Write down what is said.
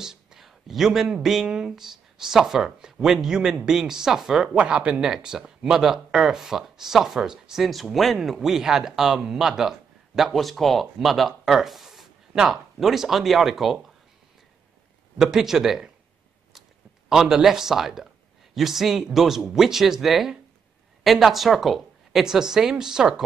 Human beings suffer. When human beings suffer, what happened next? Mother Earth suffers. Since when we had a mother that was called Mother Earth? Now, notice on the article, the picture there. On the left side, you see those witches there? In that circle. It's the same circle.